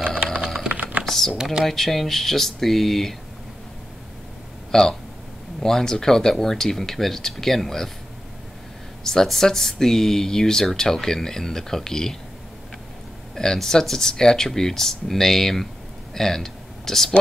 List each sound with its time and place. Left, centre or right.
0.0 s typing: right
1.0 s typing: centre
1.4 s speech: centre
1.7 s speech: centre
4.6 s speech: centre
9.0 s speech: centre
13.3 s speech: centre